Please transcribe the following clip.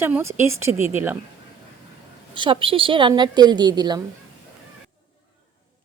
চামচ ইস্ট দিয়ে দিলাম। সবশেষে রান্নার তেল দিয়ে দিলাম।